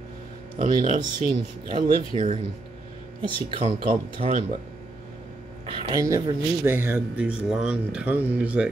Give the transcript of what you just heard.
I mean, I live here and I see conch all the time, but I never knew they had these long tongues that